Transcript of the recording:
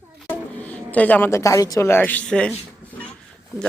তো এই যে আমাদের গাড়ি চলে আসছে।